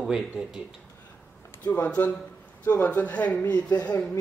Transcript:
Way they did. Chuvang chuan heng mite.